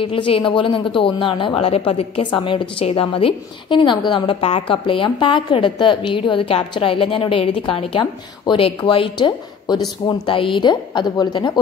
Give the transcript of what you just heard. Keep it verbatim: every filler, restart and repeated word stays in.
വീട്ടിൽ ചെയ്യുന്ന പോലെ നിങ്ങൾക്ക് തോന്നുന്നതാണ്. വളരെ പതുക്കെ സമയമെടുത്ത് ചെയ്താൽ മതി. ഇനി നമുക്ക് നമ്മുടെ പാക്ക് അപ്ലൈ ചെയ്യാം. പാക്ക് എടുത്ത് വീഡിയോ അത് ക്യാപ്ചർ ആയില്ല, ഞാനിവിടെ എഴുതി കാണിക്കാം. ഒരു എഗ് വൈറ്റ്, ഒരു സ്പൂൺ തൈര്, അതുപോലെ തന്നെ.